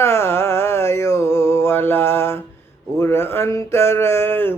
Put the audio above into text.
વાલા, ઉર અંતર.